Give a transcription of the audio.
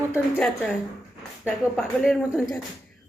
মতন চেঁচায়, দেখো পাগলের মতন চেঁচায়।